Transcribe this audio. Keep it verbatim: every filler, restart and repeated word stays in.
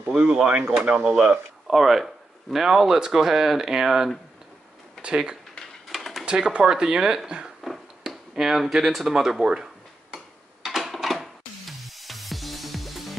Blue line going down the left. All right, now let's go ahead and take, take apart the unit and get into the motherboard.